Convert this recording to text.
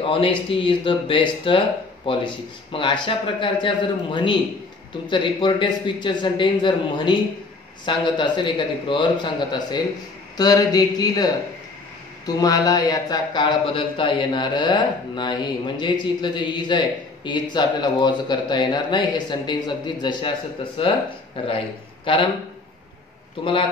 Honesty is the best policy. मग अशा प्रकारच्या जर म्हणी, तुमचं रिपोर्टेड स्पीचचं सेंटेन्स जर म्हणी सांगत असेल, एखादी प्रोवर्ब सांगत असेल, तर देखील तुम्हाला याचा काळ बदलता येणार नाही. म्हणजेच इथलं जे इज आहे, इजचं आपल्याला वॉज करता येणार नाही. हे सेंटेन्स अगदी जशास तसं राहील. कारण तुम्हाला.